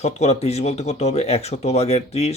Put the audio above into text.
শতকরা 30 বলতে কত হবে? 100 ভাগের 30।